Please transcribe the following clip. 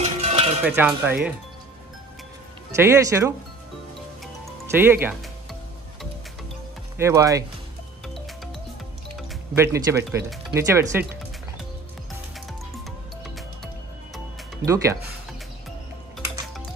और पहचानता है ये। चाहिए शेरू, चाहिए क्या? ए भाई बैठ, नीचे बैठ, पहले नीचे बैठ, सिट। दो क्या?